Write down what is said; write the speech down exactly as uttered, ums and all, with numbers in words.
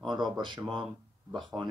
آن را بر شما بخوانیم.